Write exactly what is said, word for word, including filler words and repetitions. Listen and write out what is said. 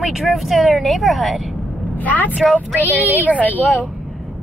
We drove through their neighborhood. That's crazy. Drove through their neighborhood. Whoa.